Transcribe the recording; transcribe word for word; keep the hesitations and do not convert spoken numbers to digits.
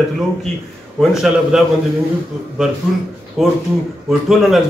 تلو کی او ان شاء الله په دا باندې موږ بھرپور کور کو او ټولو نه.